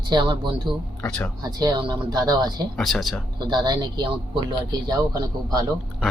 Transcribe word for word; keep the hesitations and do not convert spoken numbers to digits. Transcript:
আছে আমার বন্ধু আচ্ছা। আছে এবং আমার দাদাও আছে। আচ্ছা আচ্ছা। তো দাদাই নাকি আমাকে বললো আর কি, যাও ওখানে খুব ভালো।